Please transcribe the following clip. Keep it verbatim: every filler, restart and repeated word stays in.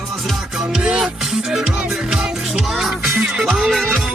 З раками, еротика пішла.